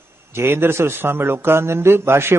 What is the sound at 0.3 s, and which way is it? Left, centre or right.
A man's voice, right.